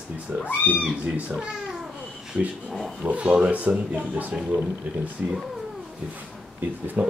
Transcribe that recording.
This skin disease, which will fluorescent if the syringe, you can see if it is not.